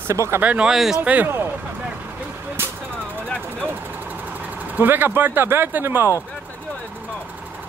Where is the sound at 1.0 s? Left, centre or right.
Right.